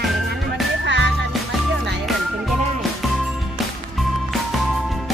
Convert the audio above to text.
อย่างนั้น วันนี้พากันมาเที่ยวไหนกัน ถึงจะได้